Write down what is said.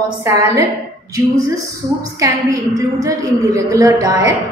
Of salad, juices, soups can be included in the regular diet.